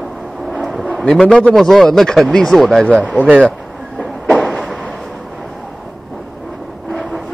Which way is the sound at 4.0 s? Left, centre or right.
Centre.